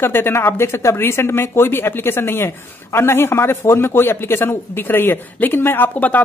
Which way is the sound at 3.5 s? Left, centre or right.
Left.